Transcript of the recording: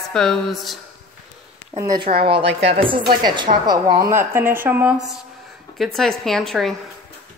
Exposed in the drywall like that. This is like a chocolate walnut finish almost. Good size pantry.